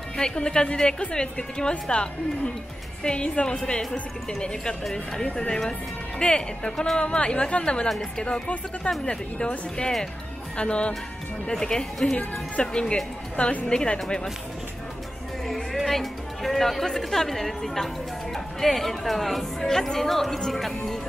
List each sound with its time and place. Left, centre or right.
0.2 s a woman's voice: centre
12.2 s a woman's voice: left
15.4 s a woman's voice: centre